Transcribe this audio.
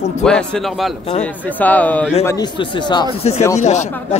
Fond de toi. Ouais, c'est normal. Hein? C'est ça, humaniste, c'est ça. Tu sais ce qu'a dit la